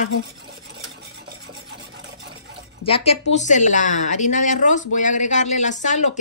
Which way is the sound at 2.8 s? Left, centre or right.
Left.